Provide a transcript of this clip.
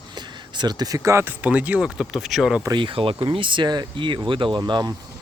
Сертифікат в понеділок, тобто вчора, приїхала комісія і видала нам.